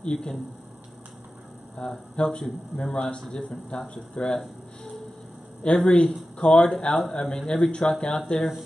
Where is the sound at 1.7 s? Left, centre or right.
Centre.